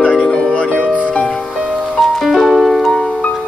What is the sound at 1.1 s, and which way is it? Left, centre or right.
Music, left.